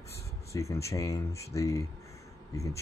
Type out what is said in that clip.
So you can change the